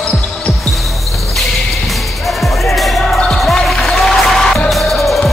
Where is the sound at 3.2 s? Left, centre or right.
Centre.